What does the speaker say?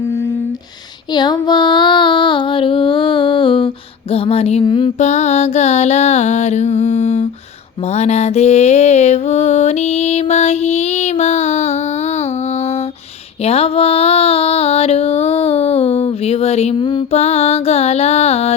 ఎవ్వరు గమనింపగలరు మన దేవుని మహిమ? ఎవరు వివరింపగలరు?